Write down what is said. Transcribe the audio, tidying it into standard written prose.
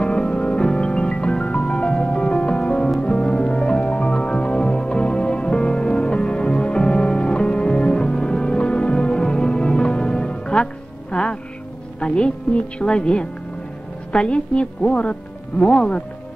Как стар столетний человек, столетний город молод.